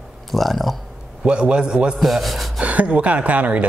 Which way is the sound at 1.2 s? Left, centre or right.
Right.